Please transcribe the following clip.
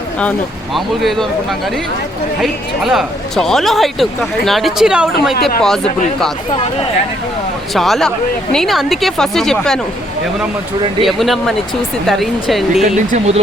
అవును. మామూలుగా ఏదో అనుకున్నాం కానీ హైట్ చాలా చాలా హైట్, నడిచి రావడం అయితే పాసిబుల్ కాదు చాలా. నేను అందుకే ఫస్ట్ చెప్పాను, యమునమ్మ చూడండి, యమునమ్మని చూసి తరించండి. ఇక్కడి నుంచి మొదలు.